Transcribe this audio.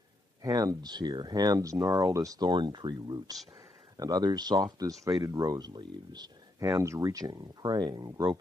Hands here, hands gnarled as thorn tree roots, and others soft as faded rose leaves. Hands reaching, praying, groping.